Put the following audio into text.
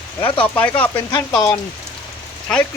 แล้วต่อไปก็เป็นขั้นตอน ใช้